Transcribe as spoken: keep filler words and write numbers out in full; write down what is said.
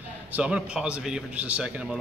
So I'm gonna pause the video for just a second. I'm gonna